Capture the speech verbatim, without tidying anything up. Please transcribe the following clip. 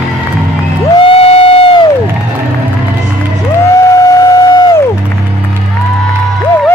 Woo! Woo!